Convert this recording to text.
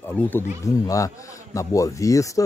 A luta do Dum lá na Boa Vista.